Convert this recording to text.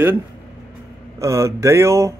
Dale.